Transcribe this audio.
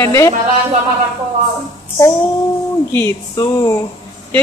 Deh. Oh, gitu.